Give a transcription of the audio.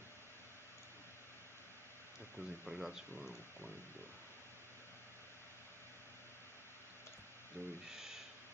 É que os empregados foram quando? 2.